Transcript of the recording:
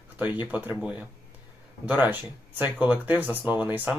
хто її потребує. До речі, цей колектив заснований саме.